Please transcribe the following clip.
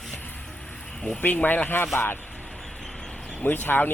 หมูปิ้งไม้ละ5 บาท มื้อเช้านี้